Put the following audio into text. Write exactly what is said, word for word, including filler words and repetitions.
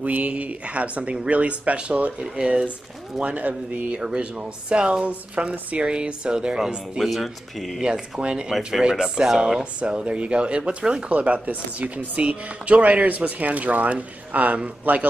We have something really special. It is one of the original cells from the series. So there From is the Wizard's Peak. Yes, Gwen and My favorite Drake cell. episode. So there you go. It, what's really cool about this is you can see Jewel Riders was hand-drawn, um, like a